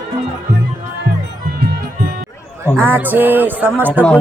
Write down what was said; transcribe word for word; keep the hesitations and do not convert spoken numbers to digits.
આ છે સમસ્ત.